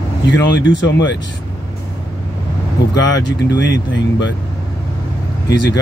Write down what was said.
You can only do so much. With God, you can do anything, but is it